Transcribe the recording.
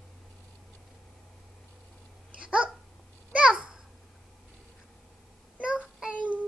Oh, nog. Nog een.